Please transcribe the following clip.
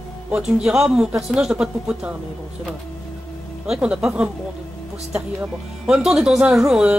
Bon, tu me diras, mon personnage n'a pas de popotin, mais bon, c'est vrai. C'est vrai qu'on n'a pas vraiment de postérieur. Bon. En même temps, on est dans un jeu,